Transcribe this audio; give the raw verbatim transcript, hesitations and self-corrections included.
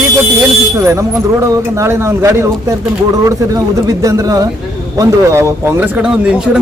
ಕೊಟ್ಟು ಏನು ಸಿಗ್ತದೆ ನಮಗೊಂದು ರೋಡ್ ಹೋಗಿ? ನಾಳೆ ನಾನು ಒಂದು ಗಾಡಿ ಹೋಗ್ತಾ ಇರ್ತೇನೆ, ರೋಡ್ ರೋಡ್ ಸರಿ ನಾವು ಉದುರು ಬಿದ್ದೆ ಅಂದ್ರೆ ನಾನು ಒಂದು ಕಾಂಗ್ರೆಸ್ ಕಡೆ ಒಂದು ಇನ್ಶೂರೆನ್ಸ್.